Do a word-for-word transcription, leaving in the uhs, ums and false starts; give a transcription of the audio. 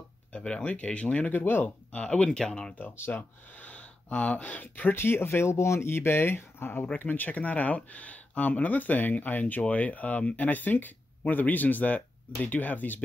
evidently occasionally in a Goodwill. Uh, I wouldn't count on it though. So, uh, pretty available on eBay. I would recommend checking that out. Um, another thing I enjoy, um, and I think one of the reasons that they do have these